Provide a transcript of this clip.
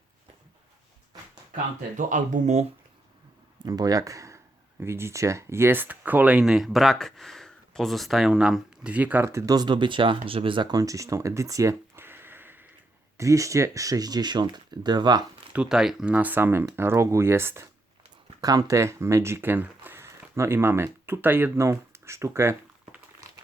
Kante do albumu, bo jak widzicie, jest kolejny brak. Pozostają nam dwie karty do zdobycia, żeby zakończyć tą edycję. 262. Tutaj na samym rogu jest Kante Magician. No i mamy tutaj jedną sztukę.